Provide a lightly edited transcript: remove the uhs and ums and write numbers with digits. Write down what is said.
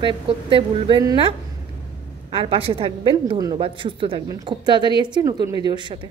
করতে ভুলবেন না, আর পাশে থাকবেন। ধন্যবাদ, সুস্থ থাকবেন। খুব তাড়াতাড়ি এসেছি নতুন ভিডিওর সাথে।